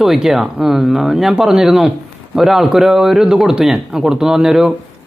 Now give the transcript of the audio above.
ചോദിക്കുക, ഞാൻ പറഞ്ഞിരുന്നു ഒരാൾക്കൊരു ഇത് കൊടുത്തു, ഞാൻ കൊടുത്തു എന്ന് പറഞ്ഞൊരു